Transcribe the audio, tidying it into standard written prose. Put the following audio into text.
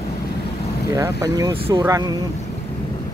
Ya, penyusuran.